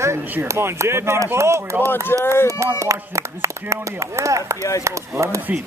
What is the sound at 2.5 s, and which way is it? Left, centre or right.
Speech, right.